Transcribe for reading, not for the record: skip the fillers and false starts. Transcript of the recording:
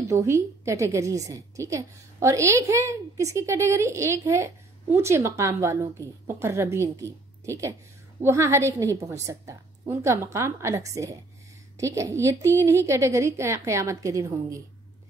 दो ही कैटेगरीज हैं, ठीक है। और एक है किसकी कैटेगरी? एक है ऊंचे मकाम वालों की, मुकर्रबीन की, ठीक है। वहाँ हर एक नहीं पहुँच सकता, उनका मकाम अलग से है, ठीक है। ये तीन ही कैटेगरी क़यामत के दिन होंगी।